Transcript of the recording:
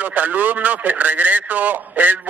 Los alumnos, el regreso es